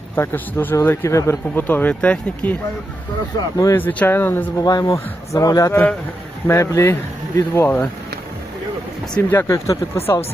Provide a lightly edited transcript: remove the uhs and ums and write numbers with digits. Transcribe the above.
Також дуже великий вибір побутової техніки. Ну і, звичайно, не забуваємо замовляти меблі від Вови. Всім дякую, хто підписався.